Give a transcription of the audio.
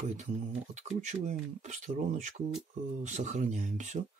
Поэтому откручиваем в стороночку, сохраняем все.